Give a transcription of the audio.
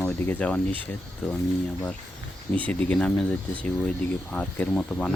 ওইদিকে যাওয়া নিষেধ। তো আমি আবার নিচের দিকে নামে যাইতেছি, ওইদিকে পার্কের মতো বানা।